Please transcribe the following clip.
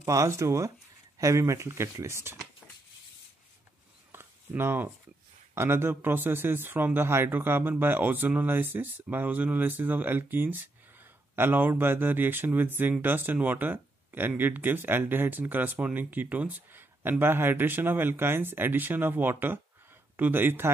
Passed over heavy metal catalyst. Now another process is from the hydrocarbon by ozonolysis of alkenes allowed by the reaction with zinc dust and water, and it gives aldehydes and corresponding ketones, and by hydration of alkynes, addition of water to the